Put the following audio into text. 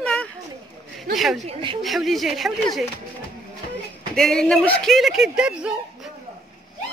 الحولي جاي، الحولي جاي، دايرين لنا مشكلة كيدابزو.